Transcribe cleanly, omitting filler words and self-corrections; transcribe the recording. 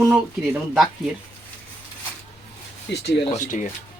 কি রে, এটা দাগ কি এর? স্টিকার। কস্টিকের।